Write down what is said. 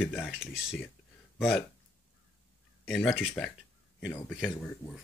Could actually see it. But in retrospect, you know, because we're